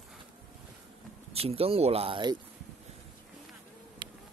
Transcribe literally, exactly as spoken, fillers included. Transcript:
请跟我来。